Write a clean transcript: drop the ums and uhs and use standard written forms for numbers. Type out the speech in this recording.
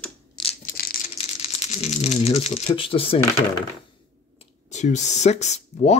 And here's the pitch to Santo. 2-6, walk.